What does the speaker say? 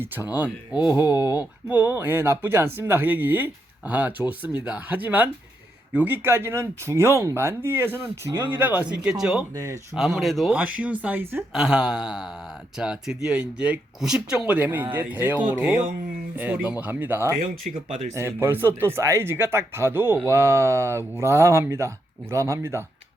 2,000원. 네. 오호, 뭐, 예, 나쁘지 않습니다. 가격이. 아, 좋습니다. 하지만 여기까지는 중형, 만디에서는 중형이라고 할 수 있겠죠. 네, 중형. 아무래도. 아쉬운 사이즈? 아하, 자, 드디어 이제 90 정도 되면 이제 또 대형으로 예, 대형 소리, 넘어갑니다. 대형 취급받을 수 있는. 예, 벌써 또 사이즈가 딱 봐도 와, 우람합니다. 우람합니다.